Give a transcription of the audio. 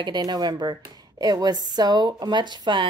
Raggedy November. It was so much fun.